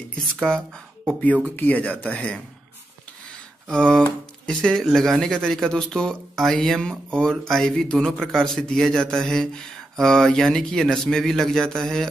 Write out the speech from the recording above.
इसका उपयोग किया जाता है। इसे लगाने का तरीका दोस्तों IM और IV दोनों प्रकार से दिया जाता है, यानी कि ये नस में भी लग जाता है।